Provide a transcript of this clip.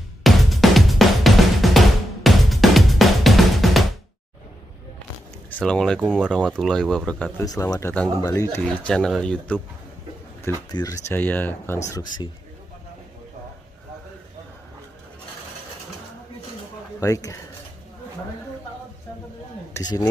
Assalamualaikum warahmatullahi wabarakatuh. Selamat datang kembali di channel YouTube Dirjaya Konstruksi. Baik, di sini